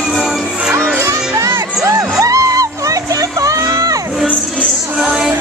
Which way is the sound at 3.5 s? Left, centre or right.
Right.